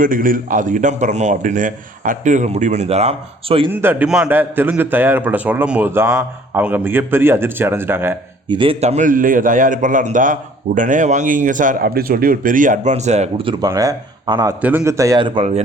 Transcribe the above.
பதிவேடுகளில் அது இடம்பெறணும் அப்படின்னு அட்லியர்கள் முடிவு பண்ணியிருந்தாராம். ஸோ இந்த டிமாண்டை தெலுங்கு தயாரிப்பாளர் சொல்லும் போது தான் அவங்க மிகப்பெரிய அதிர்ச்சி அடைஞ்சிட்டாங்க. இதே தமிழ் தயாரிப்பாளராக இருந்தால் உடனே வாங்கிங்க சார் அப்படின்னு சொல்லி ஒரு பெரிய அட்வான்ஸை கொடுத்துருப்பாங்க. ஆனால் தெலுங்கு தயாரிப்பாளர்.